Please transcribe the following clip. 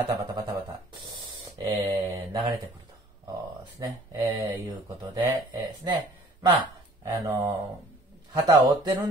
バタバタバタバタ、流れてくるとですね、いうことで、ですね、まあ、旗を追ってるん